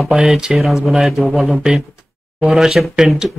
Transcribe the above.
पाए, 6 रन बनाए 2 बॉलों पे। और अशब पेंट।